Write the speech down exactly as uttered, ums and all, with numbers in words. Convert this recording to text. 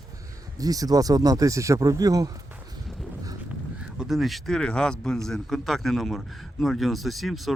двісті двадцять одна тисяча пробігу. один і чотири газ, бензин. Контактний номер нуль дев'яносто сім.